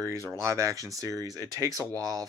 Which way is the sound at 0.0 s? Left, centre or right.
Right.